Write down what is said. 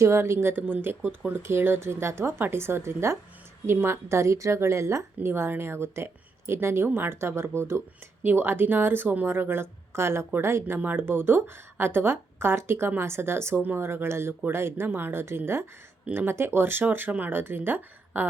ಶಿವಲಿಂಗದ ಮುಂದೆ ಕೂತ್ಕೊಂಡು ಕೇಳೋದ್ರಿಂದ ಅಥವಾ ಪಠಿಸೋದ್ರಿಂದ ನಿಮ್ಮ ದರಿದ್ರಗಳೆಲ್ಲ ನಿವಾರಣೆ ಆಗುತ್ತೆ. ಇದನ್ನ ನೀವು ಮಾಡ್ತಾ ಬರ್ಬೋದು. ನೀವು 16 ಸೋಮವಾರಗಳ ಕಾಲ ಕೂಡ ಇದನ್ನ ಮಾಡ್ಬೋದು, ಅಥವಾ ಕಾರ್ತಿಕ ಮಾಸದ ಸೋಮವಾರಗಳಲ್ಲೂ ಕೂಡ ಇದನ್ನ ಮಾಡೋದ್ರಿಂದ ಮತ್ತು ವರ್ಷ ವರ್ಷ ಮಾಡೋದ್ರಿಂದ.